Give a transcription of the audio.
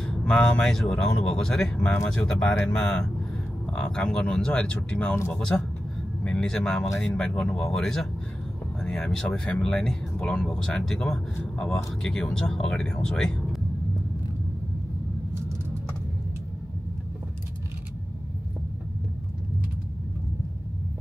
मामा माइजूहरू आउनुभएको छ अरे। मामा चाहिँ उता बारेनमा काम गर्नुहुन्छ, अहिले छुट्टीमा आउनुभएको छ। मेनली चाहिँ मामालाई नै इन्भाइट गर्नुभएको रहेछ। अनि हामी सबै फ्यामिलीलाई नै बोलाउनु भएको छ आन्टीकोमा। अब के के हुन्छ अगाडि देखाउँछु है।